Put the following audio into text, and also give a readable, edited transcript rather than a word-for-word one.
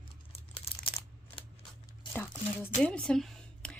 Так, ми роздивимося.